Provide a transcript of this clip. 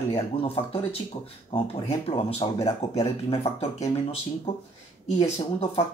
Algunos factores, chicos, como por ejemplo, vamos a volver a copiar el primer factor que es menos 5 y el segundo factor.